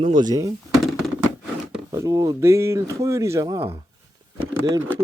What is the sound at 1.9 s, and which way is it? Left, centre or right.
Speech, centre.